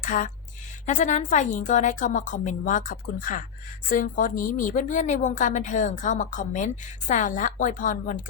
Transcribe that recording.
ค่ะ หลังจากนั้นฝ่ายหญิงก็ได้เข้ามาคอมเมนต์ว่าขอบคุณค่ะ ซึ่งโพสต์นี้มีเพื่อนๆในวงการบันเทิงเข้ามาคอมเมนต์แซวและอวยพรวัน